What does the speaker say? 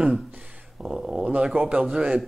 On a encore perdu un